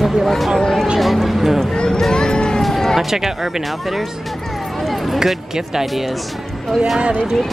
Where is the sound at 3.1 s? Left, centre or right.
Centre.